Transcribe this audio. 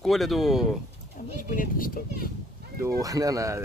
Escolha do... É a mais bonita de todas. Do... Não é nada.